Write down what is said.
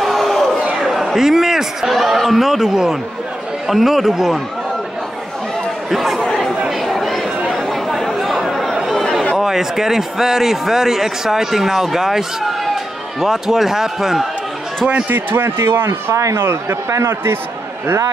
He missed! Another one. Another one. Oh, it's getting very, very exciting now, guys. What will happen? 2021 final, the penalties.